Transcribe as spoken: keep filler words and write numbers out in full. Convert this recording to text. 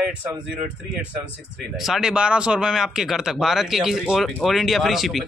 Eight seven zero eight three eight seven six three nine. साढ़े बारह सौ रुपये में आपके घर तक, भारत के किसी all India free shipping.